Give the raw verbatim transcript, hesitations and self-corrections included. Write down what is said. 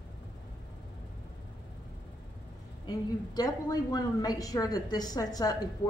And you definitely want to make sure that this sets up before.